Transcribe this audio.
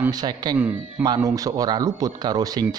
Sekeng manungsa ora luput karo sing.